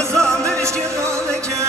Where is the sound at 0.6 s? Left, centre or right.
Right.